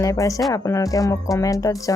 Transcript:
পাইছে, আপোনালোকে মোক কমেণ্টত।